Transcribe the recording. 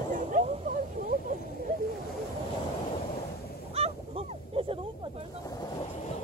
아! 야, 진짜 너무 빠져.